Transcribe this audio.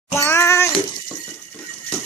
วาง